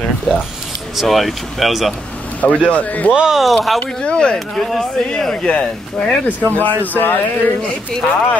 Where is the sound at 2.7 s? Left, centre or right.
Left.